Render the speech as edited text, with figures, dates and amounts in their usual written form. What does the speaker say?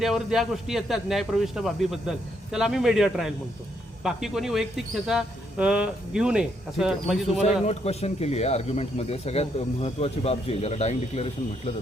मीडियावर ज्या गोष्टी येतात न्यायप्रविष्ट बाबीबद्दल, त्याला आम्ही मीडिया ट्रायल म्हणतो. बाकी कोणी वैयक्तिक ह्याचा घेऊ नये असं माझी तुम्हाला. Suicide note question केली आहे आर्ग्युमेंटमध्ये. सगळ्यात महत्वाची बाब जी आहे, ज्याला डाईंग डिक्लेरेशन म्हटलं जातं.